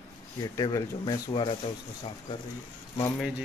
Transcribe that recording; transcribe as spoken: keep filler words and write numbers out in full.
ये टेबल जो मैस हुआ रहता है उसको साफ कर रही है मम्मी जी।